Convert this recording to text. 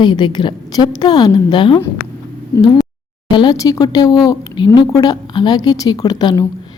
దగ్గర. చెప్తా ఆనంద, నువ్వు ఎలా చీకొట్టావో నిన్ను కూడా అలాగే చీకొడతాను.